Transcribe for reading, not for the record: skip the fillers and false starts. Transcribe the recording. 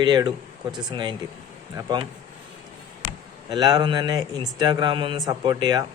Video ഇടും കുറച്ച് ദിവസം കഴിഞ്ഞിട്ട്. അപ്പം എല്ലാവരും തന്നെ ഇൻസ്റ്റാഗ്രാം ഒന്ന് സപ്പോർട്ട് ചെയ്യുക.